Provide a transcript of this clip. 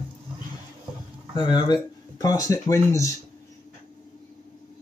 There we have it. Parsnip wins.